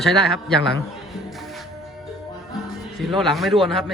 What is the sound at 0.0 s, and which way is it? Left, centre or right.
Speech, centre.